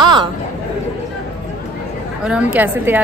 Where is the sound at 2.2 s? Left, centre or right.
Centre.